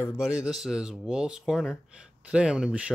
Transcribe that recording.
Everybody, this is Wolf's Corner. Today I'm going to be showing